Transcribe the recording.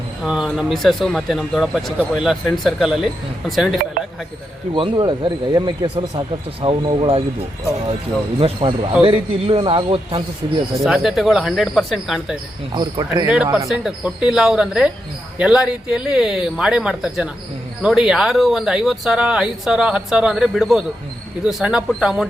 ನಮ್ಮ ಮಿಸಸ್ಸು ಮತ್ತು ನಮ್ಮ ದೊಡ್ಡಪ್ಪ, ಚಿಕ್ಕಪ್ಪ ಎಲ್ಲ ಫ್ರೆಂಡ್ ಸರ್ಕಲಲ್ಲಿ ಒಂದು 75 ಲ್ಯಾಕ್ ಹಾಕಿದ್ದಾರೆ. ಈಗ ಒಂದು ವೇಳೆ ಸರ್, ಈಗ IMA ಕೇಸಲ್ಲೂ ಸಾಕಷ್ಟು ಸಾವು ನೋವುಗಳಾಗಿದ್ವು, ಇನ್ವೆಸ್ಟ್ ಮಾಡಿದ್ರು. ಅದೇ ರೀತಿ ಇಲ್ಲೂ ಏನು ಆಗುವ ಚಾನ್ಸಸ್ ಇದೆಯಾ ಸರ್? ಸಾಧ್ಯತೆಗಳು 100% ಕಾಣ್ತಾ ಇದೆ. 100% ಕೊಟ್ಟಿಲ್ಲ ಅವ್ರಂದ್ರೆ ಎಲ್ಲ ರೀತಿಯಲ್ಲಿ ಮಾಡೇ ಮಾಡ್ತಾರೆ ಜನ. ನೋಡಿ, ಯಾರು ಒಂದು 50,000, 5,000, 10,000 ಅಂದ್ರೆ ಬಿಡ್ಬೋದು. ಇದು ಸಣ್ಣ ಪುಟ್ಟ ಅಮೌಂಟ್.